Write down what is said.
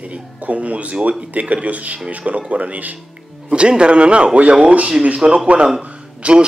Ko nkuzi wowe iteka ryose ushimishwa no kubona nishimye. Njye ndarana nawe? Oya, wowe ushimishwa no kubona Josh.